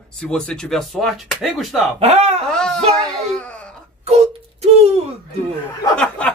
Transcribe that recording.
Se você tiver sorte, hein, Gustavo? Ah, vai com tudo!